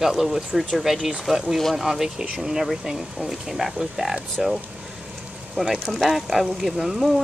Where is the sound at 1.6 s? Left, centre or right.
Centre.